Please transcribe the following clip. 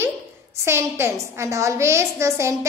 Sentence, and always the sentence.